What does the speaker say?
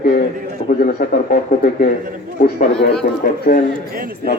উপজেলা শাখার পক্ষ থেকে পুষ্পার্ঘ অর্পণ করছেন।